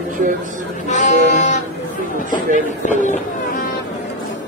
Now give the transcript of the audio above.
Ojciec i Syn, i Duch Święty.